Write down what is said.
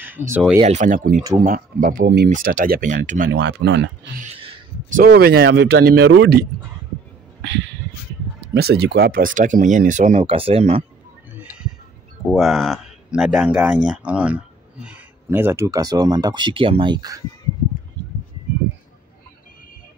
So yeye alifanya kunituma, ambapo mimi sitataja penye alituma ni wapi, unaona? So venye after nimerudi, message iko hapa, sitaki mwenyewe nisome ukasema kuwa nadanganya, unaona? Unaweza tu ukasoma, nitakushikia mic.